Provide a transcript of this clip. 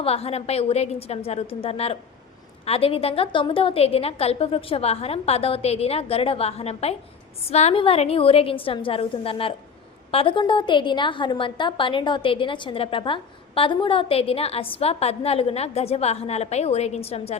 వాహనంపై ఊరేగించడం జరుగుతుందన్నారు. అదేవిధంగా 9వ తేదీన కల్పవృక్ష వాహనం, 10వ తేదీన గరుడ వాహనంపై స్వామివారిని ఊరేగించడం జరుగుతుందన్నారు. 11వ తేదీన హనుమంత, 12వ తేదీన చంద్రప్రభ, 13వ తేదీన అశ్వ, 14న గజ వాహనాలపై ఊరేగించడం జరుగుతుంది.